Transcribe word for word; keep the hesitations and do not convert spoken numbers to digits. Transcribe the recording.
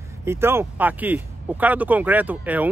Então, aqui, o cara do concreto é um.